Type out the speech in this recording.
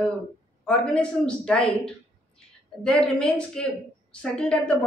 Organisms died, their remains settled at the